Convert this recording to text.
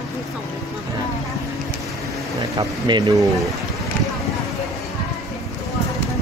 นะครับเมนู